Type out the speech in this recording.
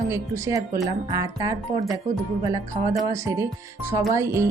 সঙ্গে একটু শেয়ার করলাম। আর তারপর দেখো দুপুরবেলা খাওয়া দাওয়া সেরে সবাই এই